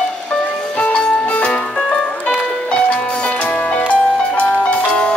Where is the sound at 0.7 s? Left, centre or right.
Left.